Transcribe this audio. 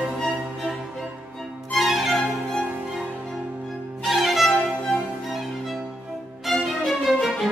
(no speech)